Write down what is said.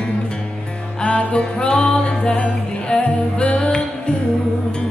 I go crawling down the avenue.